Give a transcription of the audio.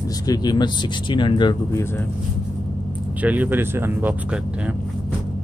जिसकी कीमत 1600 रुपीज़ है। चलिए फिर इसे अनबॉक्स करते हैं।